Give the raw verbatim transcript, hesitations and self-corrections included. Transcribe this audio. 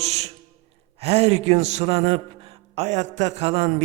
Her gün sulanıp ayakta kalan.